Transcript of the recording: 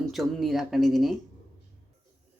ಒಂದು ಚೊಂಬು ನೀರು ಹಾಕೊಂಡಿದ್ದೀನಿ.